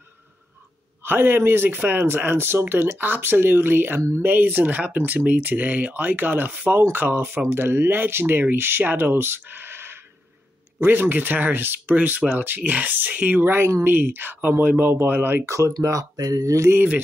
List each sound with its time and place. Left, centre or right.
1.0 s speech: right
15.8 s speech: right
16.6 s speech: right